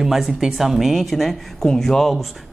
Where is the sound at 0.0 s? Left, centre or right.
Centre.